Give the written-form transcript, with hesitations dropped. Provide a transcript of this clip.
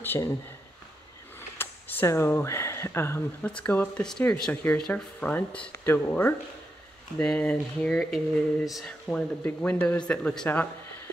Kitchen. So let's go up the stairs. So here's our front door. Then here is one of the big windows that looks out.